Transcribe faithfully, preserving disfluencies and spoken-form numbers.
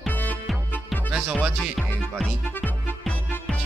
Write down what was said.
Thanks for watching and bye.